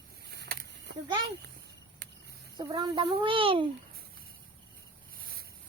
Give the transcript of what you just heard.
So guys, sobrang damuhin.